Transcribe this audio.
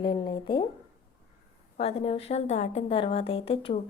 అయితే 10 నిమిషాలు దాటిన తర్వాత అయితే.